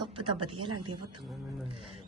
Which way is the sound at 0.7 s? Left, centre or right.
Right.